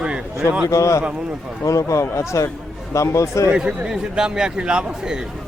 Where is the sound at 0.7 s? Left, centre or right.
Left.